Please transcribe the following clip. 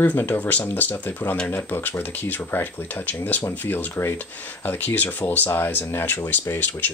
Improvement over some of the stuff they put on their netbooks where the keys were practically touching. This one feels great. The keys are full size and naturally spaced, which